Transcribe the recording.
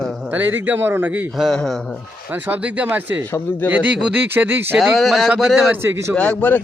তাহলে এদিক দিয়ে মরো নাকি? হ্যাঁ হ্যাঁ হ্যাঁ। মানে সব দিক দিয়ে মারছে, সব দিক দিয়ে এদিক ওদিক সেদিক সেদিক, মানে সব দিক দিয়ে মারছে কৃষক। একবারে।